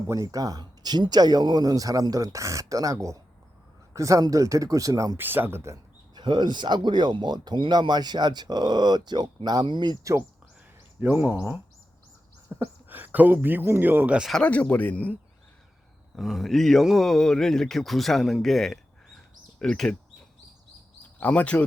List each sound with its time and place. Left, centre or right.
0.1 s speech: right
5.1 s speech: right
6.1 s speech: right
10.0 s speech: right
11.0 s speech: right
12.5 s a sound: right
12.9 s speech: right
14.3 s speech: centre
16.1 s a man's voice: centre
21.2 s speech: centre